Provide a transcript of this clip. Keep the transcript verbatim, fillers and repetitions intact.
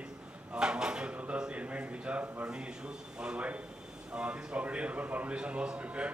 Uh, Masrotas ailment which are burning issues worldwide. Uh, this property herbal formulation was prepared.